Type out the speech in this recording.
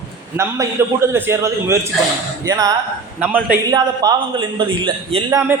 நம்ம இந்த கூட்டத்தில் சேர்றதுக்கு முயற்சி பண்ணணும். ஏன்னா நம்மள்கிட்ட இல்லாத பாவங்கள் என்பது இல்லை, எல்லாமே.